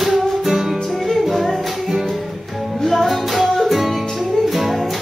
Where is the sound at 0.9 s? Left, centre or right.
Centre.